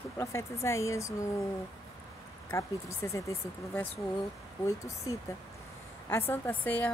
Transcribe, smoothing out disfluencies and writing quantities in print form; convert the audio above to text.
Que o profeta Isaías, no capítulo 65, no verso 8, cita. A Santa Ceia.